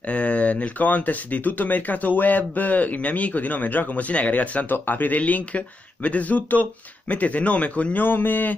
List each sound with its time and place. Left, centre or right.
0.1 s speech: left